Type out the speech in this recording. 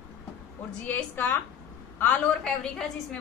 और जी ये इसका all over fabric है जी, इसमें।